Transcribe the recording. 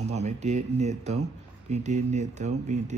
သွားမယ်1 2 3ပြီး1 2 3ပြီး